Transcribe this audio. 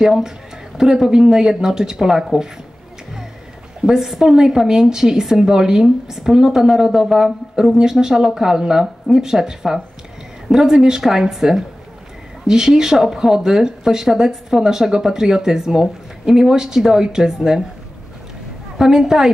Świąt, które powinny jednoczyć Polaków. Bez wspólnej pamięci i symboli wspólnota narodowa, również nasza lokalna, nie przetrwa. Drodzy mieszkańcy, dzisiejsze obchody to świadectwo naszego patriotyzmu i miłości do ojczyzny. Pamiętajmy,